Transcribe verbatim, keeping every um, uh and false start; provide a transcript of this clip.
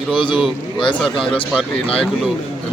ఈరోజు వైఎస్ఆర్ కాంగ్రెస్ పార్టీ నాయకులు.